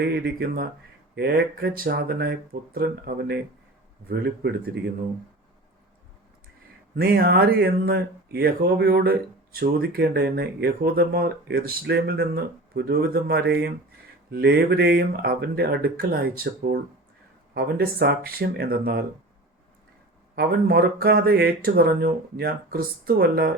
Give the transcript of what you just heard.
ഇരിക്കുന്ന ഏകജാതനായ പുത്രൻ അവനെ വെളിപ്പെടുത്തിയിരിക്കുന്നു. നീ ആര് എന്ന് യഹോവയോട് ചോദിക്കേണ്ടതിന് യഹൂദന്മാർ യെരൂശലേമിൽ നിന്ന് പുരോഹിതന്മാരെയും ലേവ്യരെയും അവന്റെ അടുക്കൽ അയച്ചപ്പോൾ അവന്റെ സാക്ഷ്യം എന്തെന്നാൽ, അവൻ മറുക്കാതെ ഏറ്റുപറഞ്ഞു, ഞാൻ ക്രിസ്തുവല്ല.